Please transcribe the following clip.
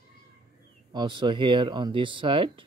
Also here on this side.